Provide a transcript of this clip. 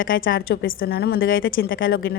చింతకాయ చారు చూపిస్తున్నాను. ముందుగా అయితే చింతకాయలు గిన్నె.